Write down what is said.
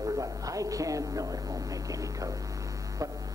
But I can't, no, it won't make any cover. But